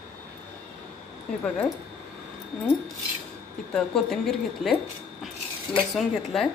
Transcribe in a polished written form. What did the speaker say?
हे बघा, मी इथं कोथिंबीर घेतले, लसूण घेतलाय.